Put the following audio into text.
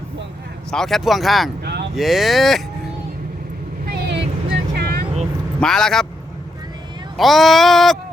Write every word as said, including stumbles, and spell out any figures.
สาวแคทพ่วงข้าง เย้ พระเอกเมืองช้าง มาแล้วครับ มาแล้ว ออก